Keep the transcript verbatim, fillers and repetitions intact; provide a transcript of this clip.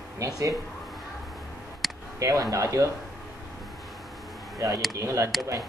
Nhấn shift kéo hình đỏ trước, rồi di chuyển nó lên chút đi.